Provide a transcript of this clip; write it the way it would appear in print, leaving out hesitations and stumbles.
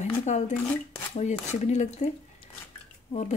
निकाल देंगे और ये अच्छे भी नहीं लगते। और।